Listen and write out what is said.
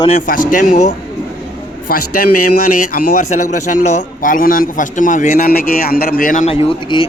నేను first time మేము కానీ అమ్మవారి సెలబ్రేషన్లో పాల్గొనడానికి ఫస్ట్ మా వేణన్నకి, అందరం వేణన్న యూత్కి.